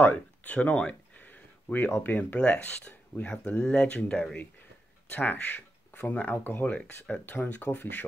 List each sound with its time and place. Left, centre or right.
0.0 s speech: left
5.1 s speech: left